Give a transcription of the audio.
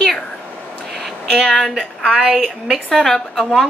Here. And I mix that up along